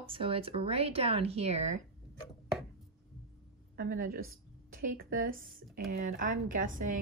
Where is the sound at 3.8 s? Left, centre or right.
Right.